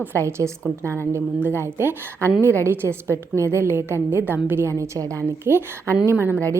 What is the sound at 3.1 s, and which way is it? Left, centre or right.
A woman's voice, right.